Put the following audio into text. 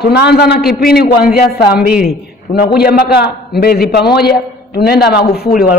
Tunaanza na kipindi kuanzia saa 2, tunakuja mpaka Mbezi pamoja, tunaenda Magufuli.